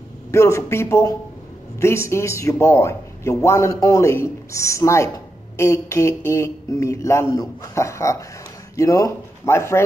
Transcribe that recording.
Beautiful people, this is your boy, your one and only Snipe, aka Milano. You know, my friend.